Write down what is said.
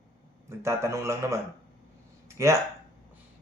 Nagtatanong lang naman. Kaya,